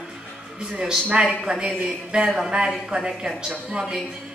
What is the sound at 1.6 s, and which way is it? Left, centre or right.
A woman's voice, centre.